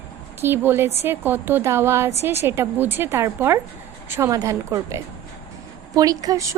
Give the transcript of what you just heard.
কি বলেছে, কত দেওয়া আছে সেটা বুঝে তারপর সমাধান করবে। পরীক্ষার।